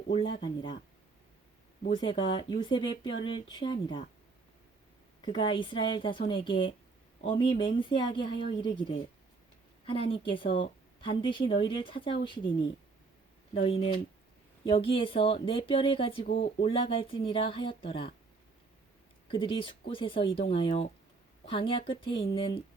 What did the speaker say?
올라가니라. 모세가 요셉의 뼈를 취하니라. 그가 이스라엘 자손에게 엄히 맹세하게 하여 이르기를 하나님께서 반드시 너희를 찾아오시리니 너희는 여기에서 내 뼈를 가지고 올라갈지니라 하였더라. 그들이 숙곳에서 이동하여 광야 끝에 있는